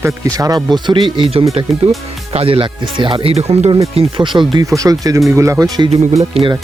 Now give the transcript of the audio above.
অর্থাৎ কি সারা বছরই এই জমিটা কিন্তু কাজে লাগতেছে। আর এইরকম ধরনের তিন ফসল দুই ফসল যে জমিগুলো হয় সেই জমিগুলো কিনে রাখতে।